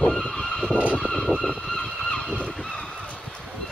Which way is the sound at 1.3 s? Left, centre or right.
Left.